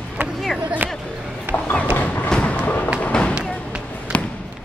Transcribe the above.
Over here. Look. Over here. Over here.